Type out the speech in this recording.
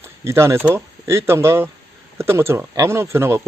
2단에서 1단과 했던 것처럼 아무런 변화가 없고.